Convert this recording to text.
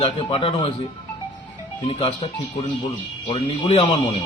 যাকে পাঠানো হয়েছে তিনি কাজটা ঠিক করেননি বলেই আমার মনে হয়।